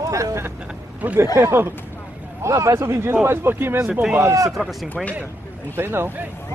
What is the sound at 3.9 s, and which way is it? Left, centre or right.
Speech, centre.